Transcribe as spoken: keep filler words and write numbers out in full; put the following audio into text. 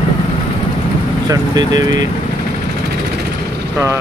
चंडी देवी का।